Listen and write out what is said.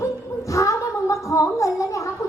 เช้าเนี่ยมึงมาขอเงินแล้วเนี่ยฮะกู